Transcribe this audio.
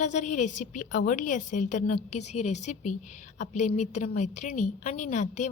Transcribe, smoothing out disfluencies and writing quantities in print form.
जर ही रेसिपी आवडली असेल तर नक्कीच ही रेसिपी आपले मित्र, मैत्रिणी आणि नाते.